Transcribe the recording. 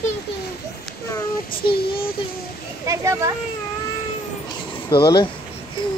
¿Te duele?